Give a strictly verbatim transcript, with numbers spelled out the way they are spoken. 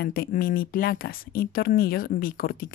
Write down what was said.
Mini placas y tornillos bicorticales.